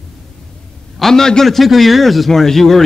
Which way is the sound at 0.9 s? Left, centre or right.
Centre.